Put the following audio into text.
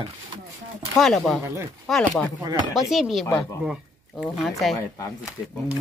พอแล้วบ่ พอแล้วบ่ พอแล้ว บ่ซิมอีกบ่ บ่ โอ้ หอมใส่ ไว้ตามสเต็ปของ